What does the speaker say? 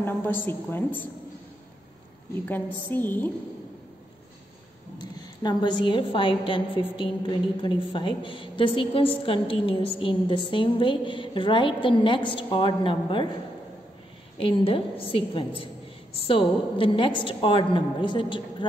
Number sequence. You can see numbers here 5, 10, 15, 20, 25. The sequence continues in the same way. Write the next odd number in the sequence. So the next odd number is it.